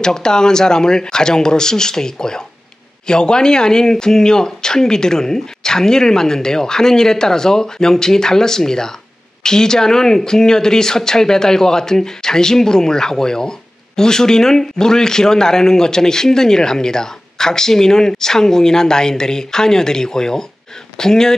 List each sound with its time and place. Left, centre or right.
0.0 s speech: centre